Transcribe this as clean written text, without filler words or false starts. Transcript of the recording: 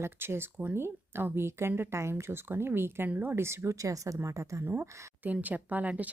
Collect చేసుకొని weekend time చూసుకొని వీకెండ్లో డిస్ట్రిబ్యూట్ చేస్తుంది అన్నమాట తను. దీన్ని చెప్పాలంటే.